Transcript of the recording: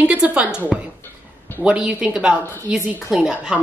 Think it's a fun toy. What do you think about easy cleanup? How